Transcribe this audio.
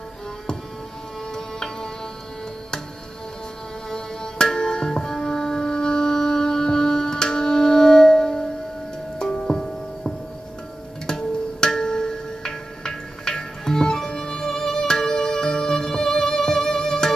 (no speech)